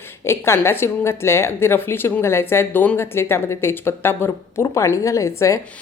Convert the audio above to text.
एक कांदा चिरून घातला आहे, अगदी रफली चिरून घालायचा आहे. 2 घातले त्यामध्ये तेजपत्ता, भरपूर पाणी घालायचं आहे.